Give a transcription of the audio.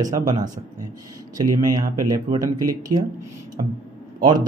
जैसा बना सकते हैं। चलिए मैं यहाँ पे left button click किया अब और।